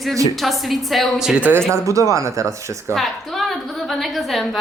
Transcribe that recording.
Czasy liceum i tak Czyli to jest dalej. nadbudowane teraz wszystko. Tak, tu mam nadbudowanego zęba.